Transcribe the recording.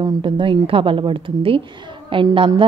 ఉంటుందో ఇంకా బలపడుతుంది. అండ్ అందరూ.